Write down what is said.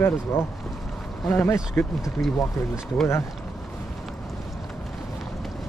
As well. And then I might scoot and take a wee walk around the store then.